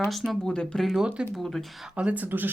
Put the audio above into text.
Страшно буде, прильоти будуть, але це дуже.